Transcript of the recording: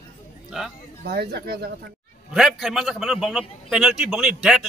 Ha? Bahai jaga jaga thang. Rape khai manjakha mane bongno penalty bongni death.